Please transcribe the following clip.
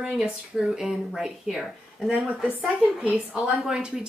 A screw in right here. And then with the second piece, all I'm going to be